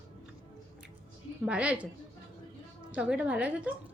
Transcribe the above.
ভালো আছে তরকারিটা, ভালো আছে তো।